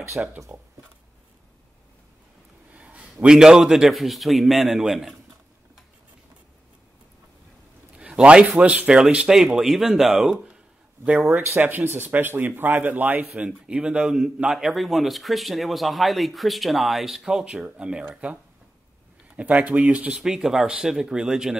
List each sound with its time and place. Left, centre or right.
0.2 s speech: right
2.7 s speech: centre
7.9 s speech: centre
11.3 s speech: right
13.5 s speech: centre
20.2 s speech: centre